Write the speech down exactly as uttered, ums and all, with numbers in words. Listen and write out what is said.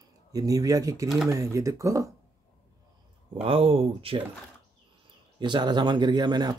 ये निविया की क्रीम है, ये देखो, वाओ। चलो ये सारा सामान गिर गया, मैंने।